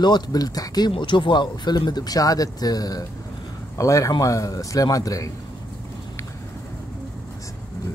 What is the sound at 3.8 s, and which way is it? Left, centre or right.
Speech, left.